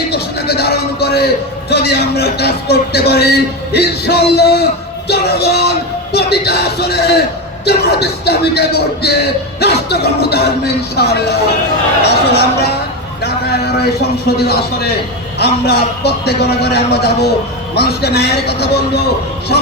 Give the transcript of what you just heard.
ঘোষণাকে ধারণ করে যদি আমরা কাজ করতে পারি, ইনশাআল্লাহ জনগণ প্রতিটা আসনে জামাত ইসলামীকে ভোট দিয়ে রাষ্ট্র ক্ষমতা আসবে ইনশাআল্লাহ। আসলে আমরা ঢাকা 11 সংসদীয় আসনে আমরা প্রত্যেক ঘরে ঘরে আমরা যাব, মানুষকে ন্যায়ের কথা বলবো।